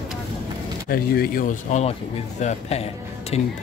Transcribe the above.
How do you eat yours? I like it with pear, tin.